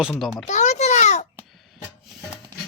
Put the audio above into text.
পছন্দ আমার।